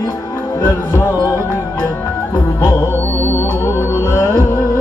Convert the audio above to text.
Lerzoningga qurbon.